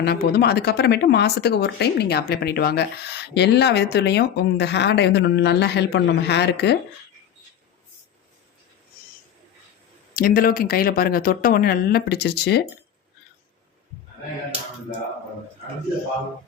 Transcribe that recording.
பண்ணால் போதும். அதுக்கப்புறமேட்டு மாதத்துக்கு ஒரு டைம் நீங்கள் அப்ளை பண்ணிட்டு வாங்க. எல்லா விதத்துலேயும் உங்கள் ஹேர் டை வந்து நல்லா ஹெல்ப் பண்ணும் நம்ம ஹேருக்கு. எந்த அளவுக்கு என் கையில் பாருங்கள், தொட்ட உடனே நல்லா பிடிச்சிருச்சு.